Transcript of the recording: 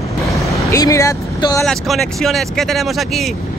Y mirad todas las conexiones que tenemos aquí.